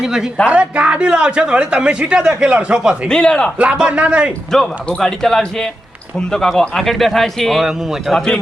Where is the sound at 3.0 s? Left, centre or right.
Centre.